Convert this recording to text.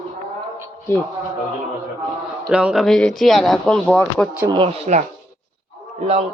কি লঙ্কা ভেজেছি, আর এখন বর করছে মশলা। লঙ্কা।